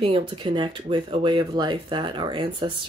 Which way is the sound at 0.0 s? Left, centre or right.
Centre.